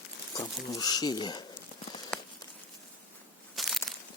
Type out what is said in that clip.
Там воно ще є.